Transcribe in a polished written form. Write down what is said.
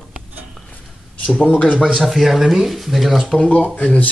Supongo que os vais a fiar de mí, de que las pongo en el